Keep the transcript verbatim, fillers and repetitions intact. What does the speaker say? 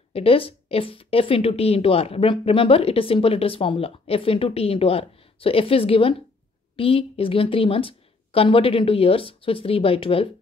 It is F, F into T into R. Remember, it is simple interest formula, F into T into R. So F is given, T is given three months, convert it into years, so it's three by twelve.